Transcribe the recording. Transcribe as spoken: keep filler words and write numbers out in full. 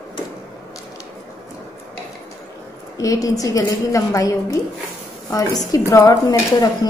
Eight इंची गले की लंबाई होगी और इसकी ब्रॉड मेरे को रखनी।